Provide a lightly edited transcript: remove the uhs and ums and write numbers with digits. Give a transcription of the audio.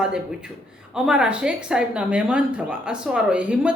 પૂછ્યું. અમારા શેખ સાહેબના મહેમાન થવા. અસવારોએ હિંમત.